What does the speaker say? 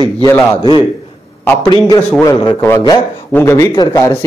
இயலாது அப்படிங்கிற சூழல் இருக்கவங்க உங்க வீட்டில் இருக்க அரிசி.